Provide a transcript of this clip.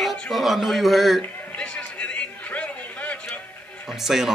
Oh, I know you heard. This is an incredible matchup. I'm saying.